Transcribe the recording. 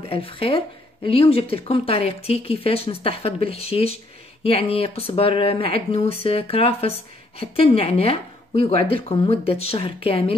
بألف خير. اليوم جبت لكم طريقتي كيفاش نستحفظ بالحشيش، يعني قزبر، معدنوس، كرافس، حتى النعناع، ويقعد لكم مدة شهر كامل.